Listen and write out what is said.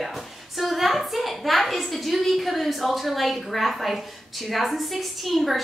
So that's it. That is the Dubee Caboose Ultralight Graphite 2016 version.